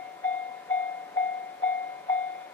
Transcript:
(no speech)